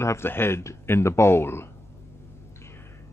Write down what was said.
Have the head in the bowl.